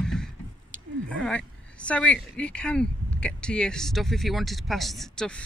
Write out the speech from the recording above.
All right. So you can get to your stuff if you wanted to pass stuff.